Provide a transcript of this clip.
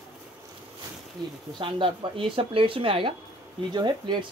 ये देखिए शानदार, ये सब प्लेट्स में आएगा। ये जो है प्लेट्स।